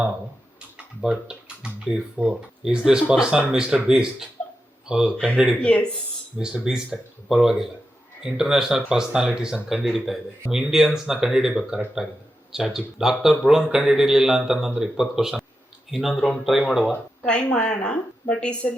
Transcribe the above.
But before. Is this person Mister Beast? ಹೌದು, ಕಂಡುಹಿಡಿತ. S. Mister beast, ಪರವಾಗಿಲ್ಲ. International personalities ಅನ್ನು ಕಂಡುಹಿಡಿತಾ ಇದೆ. ಇಂಡಿಯನ್ಸ್ ನ ಕಂಡುಹಿಡಿಬೇಕು ಕರೆಕ್ಟ್ ಆಗಿದೆ. Chat doctor brown ಕಂಡುಹಿಡಿಲಿಲ್ಲ ಅಂತಂದ್ರೆ 20 ಕ್ವಶನ್. ಇನ್ನೊಂದು ರೌಂಡ್ ಟ್ರೈ ಮಾಡುವ. ಟ್ರೈ ಮಾಡೋಣ, ಬಟ್ ಈ ಸಲ.